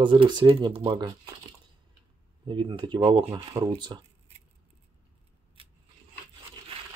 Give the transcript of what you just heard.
Разрыв средняя бумага. Видно, такие волокна рвутся.